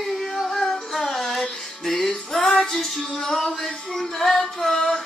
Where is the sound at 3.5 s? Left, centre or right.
Centre.